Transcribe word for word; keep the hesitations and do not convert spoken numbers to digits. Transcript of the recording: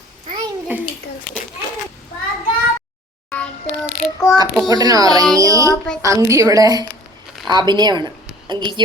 അപ്പക്കുട്ടൻ ഉറങ്ങി. അങ്കി ഇവിടെ അഭിനയമാണ്. അങ്കിക്ക്.